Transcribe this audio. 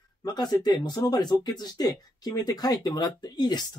任せて、もうその場で即決して決めて帰ってもらっていいですと。